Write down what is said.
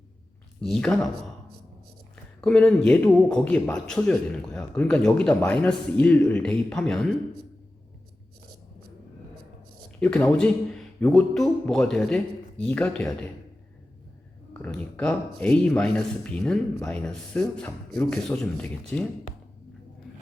2가 나와. 그러면은 얘도 거기에 맞춰줘야 되는 거야. 그러니까 여기다 마이너스 1을 대입하면 이렇게 나오지? 요것도 뭐가 돼야 돼? 2가 돼야 돼. 그러니까 a-b는 마이너스 3 이렇게 써주면 되겠지.